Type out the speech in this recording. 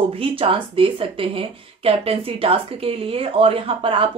भी चांस दे सकते हैं कैप्टनसी टास्क के लिए। और यहाँ पर आप